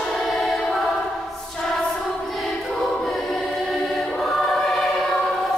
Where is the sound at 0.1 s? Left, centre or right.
Centre.